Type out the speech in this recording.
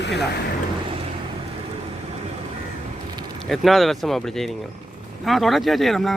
எத்தனாவது வருஷமா அப்படி செய்கிறீங்க? நான் தொடர்ச்சியாக செய்கிறோம். நாங்கள்.